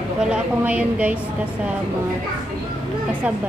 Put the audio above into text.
Wala ako ngayon guys kasama. Kasabay.